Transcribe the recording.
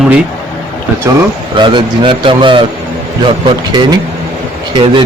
তো চলো রাতের ডিনারটা আমরা ঝটপট খেয়ে নিই, খেয়ে দিয়ে।